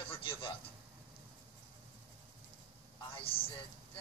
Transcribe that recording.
Never give up. I said.